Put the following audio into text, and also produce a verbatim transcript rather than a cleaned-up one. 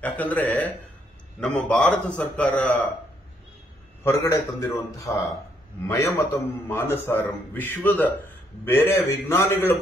ಯಾಕಂದ್ರೆ ನಮ್ಮ ಭಾರತ ಸರ್ಕಾರ ಹೊರಗಡೆ ತಂದಿರುವಂತಹ ಮಯಮತಂ ಮಾನಸಾರಂ ವಿಶ್ವದ ಬೇರೆ ವಿಜ್ಞಾನಿಗಳ.